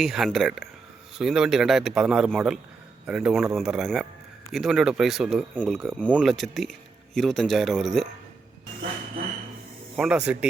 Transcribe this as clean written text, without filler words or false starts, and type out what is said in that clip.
100. So இந்த வண்டி 2016 model, ரெண்டு ஓனர் வந்துடுறாங்க. இந்த வண்டியோட ப்ரைஸ் வந்து உங்களுக்கு 3,25,000 வருது. Honda city.